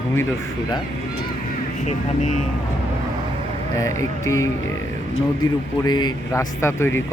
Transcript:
ভূমিদস্যুরা সেখানে একটি নদীর উপরে রাস্তা তৈরি।